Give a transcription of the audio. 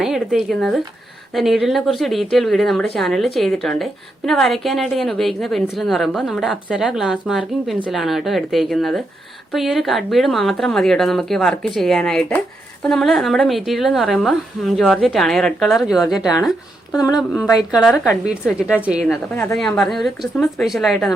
എടുത്തേക്കുന്നത്. നീഡിലിനെ കുറിച്ച് detail video നമ്മുടെ ചാനലിൽ ചെയ്തിട്ടുണ്ട്. പിന്നെ വരയ്ക്കാനായിട്ട് ഞാൻ ഉപയോഗിക്കുന്ന പെൻസിൽ എന്ന് പറയുമ്പോൾ നമ്മുടെ അപ്സര ഗ്ലാസ് മാർക്കിംഗ് പെൻസിലാണ് കേട്ടോ എടുത്തേക്കുന്നത്. അപ്പോൾ ഈ ഒരു കട്ട് ബീഡ് മാത്രം മതി കേട്ടോ നമുക്ക് വർക്ക് ചെയ്യാനായിട്ട്. അപ്പോൾ നമ്മൾ നമ്മുടെ മെറ്റീരിയൽ എന്ന് പറയുമ്പോൾ ജോർജറ്റാണ്, റെഡ് കളർ ജോർജറ്റാണ്. അപ്പോൾ നമ്മൾ white colour cut beads വെച്ചിട്ടാണ് ചെയ്യുന്നത്. അപ്പോൾ അത് ഞാൻ പറഞ്ഞു ഒരു ക്രിസ്മസ് സ്പെഷ്യലായിട്ടാണ്.